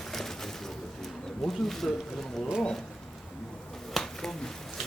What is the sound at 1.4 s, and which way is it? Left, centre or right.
Speech, centre.